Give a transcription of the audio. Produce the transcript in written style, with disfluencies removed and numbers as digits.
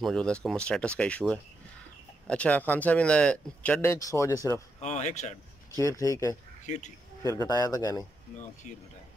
मौजूद है, इसको मस्टाइटिस का इशू है। अच्छा खान साहब, इंदा चड्डे सोज है सिर्फ? हाँ, एक साइड। खीर ठीक है? खीर ठीक। फिर घटाया तो क्या नहीं? ना, खीर घटाया।